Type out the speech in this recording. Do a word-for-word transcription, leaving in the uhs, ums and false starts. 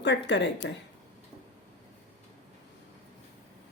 Cut करायचा आहे.